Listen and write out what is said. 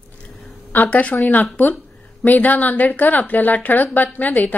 आकाशवाणी नागपूर, मेधा नांदेडकर आपल्याला ठळक बातम्या देत.